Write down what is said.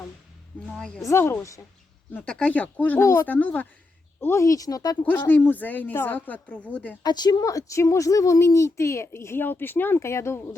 Ну, а як? За гроші. Ну так а як? Кожна От. установа, Логічно, так. кожний музейний заклад проводить. А чи можливо мені йти? Я опішнянка, я до